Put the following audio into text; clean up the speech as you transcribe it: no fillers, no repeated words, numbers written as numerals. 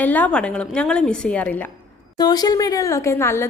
എല്ലാ പടങ്ങളും ഞങ്ങൾ മിസ് ചെയ്യാറില്ല. സോഷ്യൽ മീഡിയകളിലൊക്കെ നല്ല